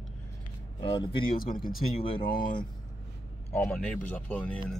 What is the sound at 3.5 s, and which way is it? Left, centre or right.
Speech, centre.